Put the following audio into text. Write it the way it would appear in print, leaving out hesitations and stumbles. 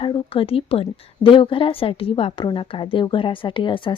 झाडू कधी पण देवघरासाठी वापरू नका. देवघरासाठी असा.